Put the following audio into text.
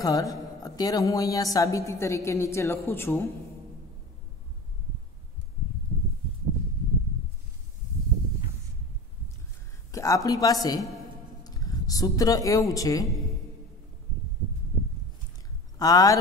અત્યારે હું અહીંયા સાબિતી તરીકે નીચે લખું છું કે આપણી પાસે સૂત્ર એવું છે, આર.